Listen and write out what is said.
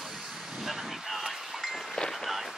79, 79.